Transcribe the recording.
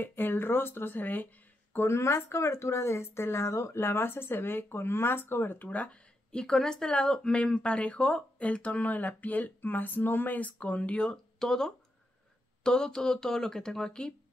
El rostro se ve con más cobertura de este lado, la base se ve con más cobertura y con este lado me emparejó el tono de la piel, más no me escondió todo, todo, todo, todo lo que tengo aquí.